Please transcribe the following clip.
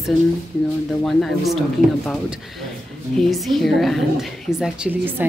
You know, the one I was talking about. He's here and he's actually